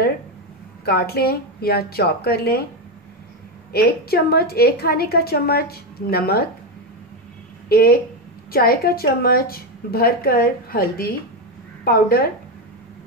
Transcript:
काट लें या चॉप कर लें। एक खाने का चम्मच नमक, एक चाय का चम्मच भरकर हल्दी पाउडर।